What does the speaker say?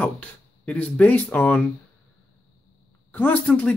It is based on constantly